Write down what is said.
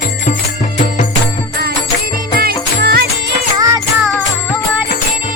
আর দেরি নাই, ছাড়িয়া দাও, আর দেরি।